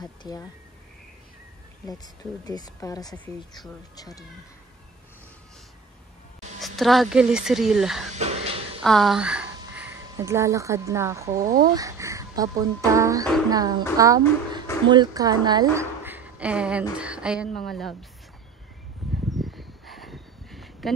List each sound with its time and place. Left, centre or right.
0.0 s speech: centre
2.4 s speech: centre
6.6 s speech: centre
8.2 s a sound: centre
8.8 s speech: centre
19.0 s a sound: centre